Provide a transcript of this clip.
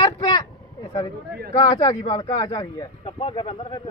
एह् सारी घाऽ च आ गई बाल, घाऽ च आ गई ऐ। टप्पा अग्गें पैंदा ना फिर।